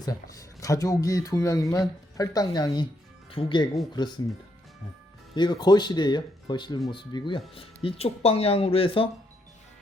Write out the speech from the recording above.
그래서 가족이 두 명이면 할당량이 두 개고 그렇습니다. 얘가 거실이에요. 거실 모습이고요. 이쪽 방향으로 해서.